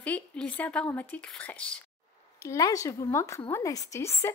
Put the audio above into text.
Les herbes aromatiques fraîches. Là, je vous montre mon astuce.